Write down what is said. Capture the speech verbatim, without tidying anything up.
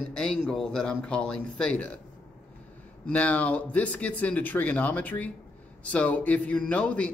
Angle that I'm calling theta. Now, this gets into trigonometry. So if you know the